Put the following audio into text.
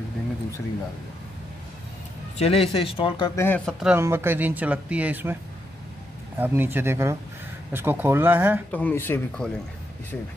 देंगे दूसरी लाल। चलिए इसे इंस्टॉल करते हैं। 17 नंबर का रिंच लगती है इसमें, आप नीचे देख रहे हो। इसको खोलना है तो हम इसे भी खोलेंगे, इसे भी।